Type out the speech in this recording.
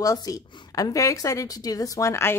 We'll see. I'm very excited to do this one. I